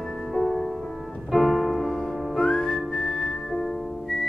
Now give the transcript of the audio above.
(no speech)